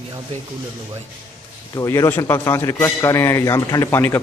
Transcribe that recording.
यहाँ पे कूलर लगवाएं। तो ये रोशन पाकिस्तान से रिक्वेस्ट कर रहे हैं कि यहाँ पे ठंडे पानी का।